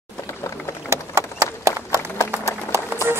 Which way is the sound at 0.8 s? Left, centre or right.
Right.